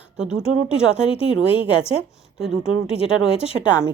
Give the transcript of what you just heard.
তো দুটো রুটি যথারীতি রয়েই গেছে, তো দুটো রুটি যেটা রয়েছে সেটা আমি।